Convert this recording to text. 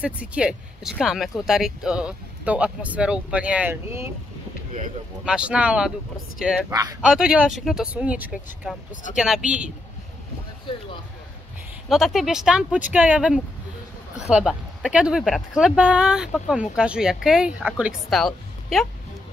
Se cítí, říkám, jako tady tou atmosférou úplně líp. Máš náladu prostě. Ale to dělá všechno to sluníčko, jak říkám, prostě tě nabíjí. No tak ty běž tam, počkaj, já vemu chleba. Tak já jdu vybrat chleba, pak vám ukážu, jaký a kolik stál. Jo?